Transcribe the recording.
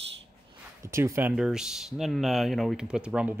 The two fenders, and then you know, we can put the rumble.